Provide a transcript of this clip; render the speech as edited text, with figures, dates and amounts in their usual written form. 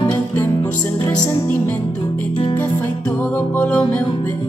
Meu tempo sen resentimento e di que fai todo polo meu ben.